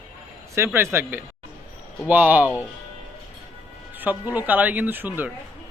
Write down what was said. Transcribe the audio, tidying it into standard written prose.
Same price থাকবে। Wow, সবগুলো কালারই কিন্তু সুন্দর।